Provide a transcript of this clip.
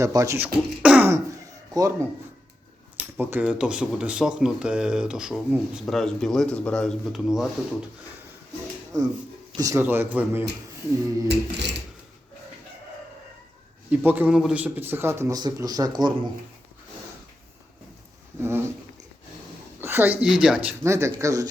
Пачечку корму. Поки то все буде сохнути, то що, ну, збираюсь білити, збираюсь бетонувати тут. Після того, як вимию. І поки воно буде все підсихати, насиплю ще корму. Хай їдять. Знаєте, як кажуть,